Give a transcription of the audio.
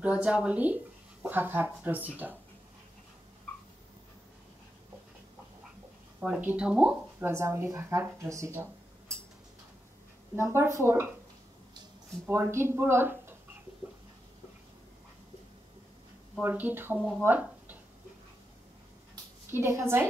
ব্ৰজাৱলী ভাষাত ৰচিত। বৰগীতসমূহ ব্ৰজাৱলী ভাষাত ৰচিত। নম্বৰ 4, বৰগীতসমূহত কি দেখা যায়?